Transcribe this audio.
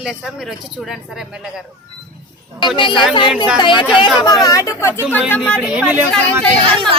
లేదు సార్, మీరు వచ్చి చూడండి సార్ ఎమ్మెల్యే గారు. దయచేసి మా వార్డుకు వచ్చి కొంచెం మాది పరిష్కారం చేయండి.